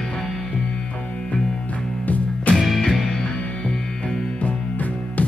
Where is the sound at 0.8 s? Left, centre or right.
Left.